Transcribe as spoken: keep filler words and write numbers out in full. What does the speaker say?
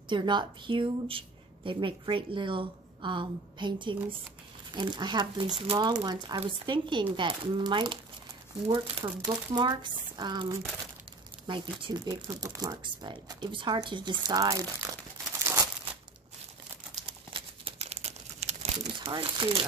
They're not huge. They make great little um, paintings. And I have these long ones. I was thinking that might work for bookmarks. Um, might be too big for bookmarks, but it was hard to decide. It was hard to